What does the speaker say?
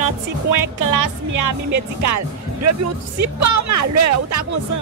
Nan ti kwen Klas Miami Medical. Depi ou, si pa malè, ou ta gon.